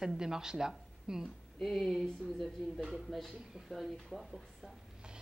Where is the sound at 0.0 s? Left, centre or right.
Centre.